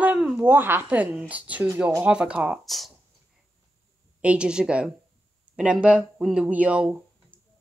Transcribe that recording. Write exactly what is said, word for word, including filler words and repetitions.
Them what happened to your hovercart ages ago. Remember when the wheel